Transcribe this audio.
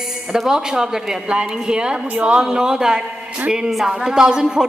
The workshop that we are planning here, you all know that in 2014.